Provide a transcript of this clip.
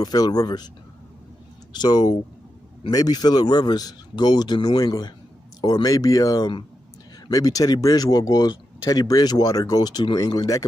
With Philip Rivers. So maybe Philip Rivers goes to New England, or maybe Teddy Bridgewater goes to New England. That could